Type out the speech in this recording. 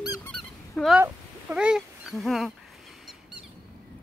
Oh, waar ben je?